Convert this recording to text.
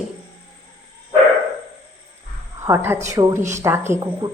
হঠাৎ সৌরিশ ডাকে কুকুর।